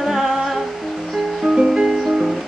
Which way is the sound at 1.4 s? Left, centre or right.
Centre.